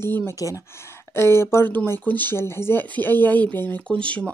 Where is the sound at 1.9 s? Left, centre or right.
Left.